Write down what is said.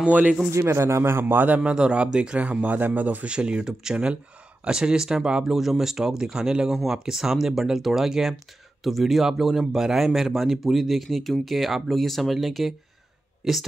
अस्सलामुअलैकुम जी, मेरा नाम है हम्माद अहमद और आप देख रहे हैं Hammad Ahmed official YouTube channel. अच्छा जी, इस टाइम पर आप लोग जो मैं स्टॉक दिखाने लगा हूँ, आपके सामने बंडल तोड़ा गया है, तो वीडियो आप लोगों ने बराए मेहरबानी पूरी देखनी है, क्योंकि आप लोग ये समझ लें कि इस